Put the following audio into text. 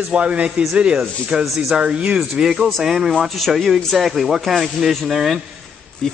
Is why we make these videos, because these are used vehicles and we want to show you exactly what kind of condition they're in.